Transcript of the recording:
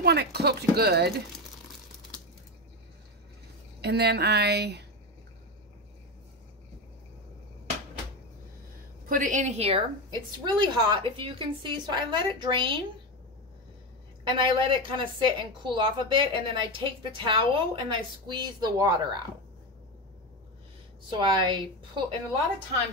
Want it cooked good. And then I put it in here. It's really hot, if you can see, so I let it drain and I let it kind of sit and cool off a bit, and then I take the towel and I squeeze the water out. So I pull, and a lot of times